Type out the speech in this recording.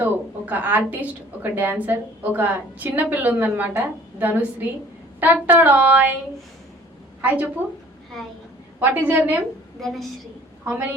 ఒక ఆర్టిస్ట్, ఒక డాన్సర్, ఒక చిన్న పిల్ల ఉందన్నమాట, ధనుశ్రీ. టట్టడాయ్, హాయ్ చెప్పు. Hi. What is your name? Dhanashree. How many